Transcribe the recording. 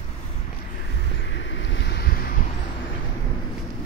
(no speech)